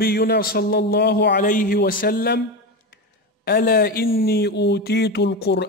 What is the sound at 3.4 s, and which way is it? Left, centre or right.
A man's voice, left.